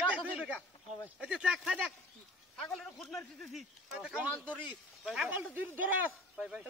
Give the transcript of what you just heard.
এই যে দেখ, দেখ, ছাগলের খুঁট মারি দিতেছি। ছাগল তো ধরাস। ভাই ভাই।